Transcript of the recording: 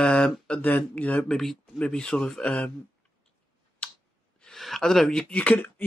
And then, you know, maybe sort of I don't know. You